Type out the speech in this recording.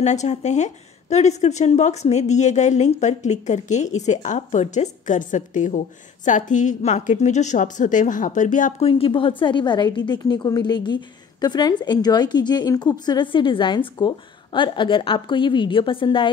करना चाहते हैं तो डिस्क्रिप्शन बॉक्स में दिए गए लिंक पर क्लिक करके इसे आप परचेस कर सकते हो। साथ ही मार्केट में जो शॉप्स होते हैं वहाँ पर भी आपको इनकी बहुत सारी वैरायटी देखने को मिलेगी। तो फ्रेंड्स, एंजॉय कीजिए इन खूबसूरत से डिज़ाइंस को और अगर आपको ये वीडियो पसंद आए।